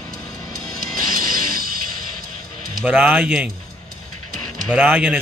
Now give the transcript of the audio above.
Brian. Brian.